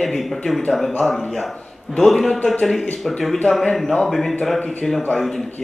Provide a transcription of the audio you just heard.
भी प्रतियोगिता में भाग लिया। 2 दिनों तक चली इस प्रतियोगिता में 9 विभिन्न तरह की खेलों का आयोजन किया।